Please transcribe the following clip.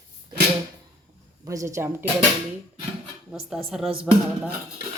तर भज्याची आमटी बनवली, मस्त असा रस बनवला.